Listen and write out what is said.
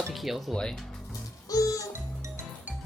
สีเขียวสวย